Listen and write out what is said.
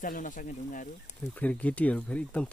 चाल्न नसक्ने ढुङ्गाहरू। फेरि गिटीहरू फेरि एकदम।